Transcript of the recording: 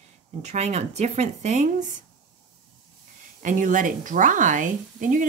and trying out different things, and you let it dry, then you're going